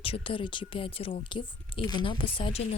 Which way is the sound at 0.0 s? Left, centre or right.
Centre.